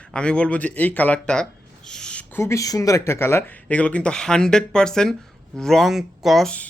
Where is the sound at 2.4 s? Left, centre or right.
Left.